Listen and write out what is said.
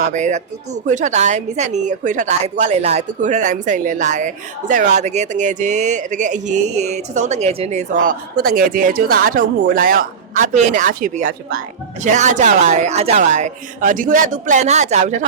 ပဲသူအခွေထွက်တိုင်းမိဆက်နီအခွေထွက်တိုင်းသူကလည်းလာတယ်သူခွေထွက်တိုင်းမိဆက်နီလည်းလာတယ်မိဆက်ကတကယ်သူငယ်ချင်းတကယ်အရေးရေချစ်ဆုံးသူငယ်ချင်းတွေဆိုတော့ကိုသူငယ်ချင်းရဲ့စူးစမ်းအားထုတ်မှုကိုလာရောက်အားပေးနေအားဖြည့်ပေးရဖြစ်ပါတယ်အရမ်းအားကျပါတယ်အားကျပါတယ်ဒီခွေကသူ plan ထားကြပြီ။